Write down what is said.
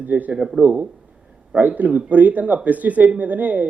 చేసేటప్పుడు రైతులు విపరీతంగా పెస్టిసైడ్ మీదనే.